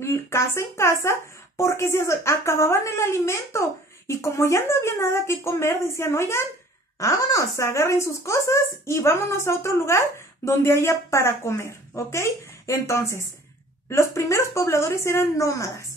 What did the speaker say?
casa en casa porque se acababan el alimento. Y como ya no había nada que comer, decían, oigan, vámonos, agarren sus cosas y vámonos a otro lugar donde haya para comer, ¿ok? Entonces, los primeros pobladores eran nómadas.